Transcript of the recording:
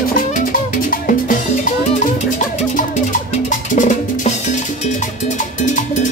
(no speech)